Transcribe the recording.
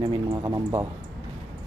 Namin mga kamambaw.